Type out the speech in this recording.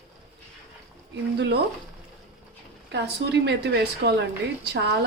ఇందులో కసూరి మేతి వేసుకోవాలండి, చాలా.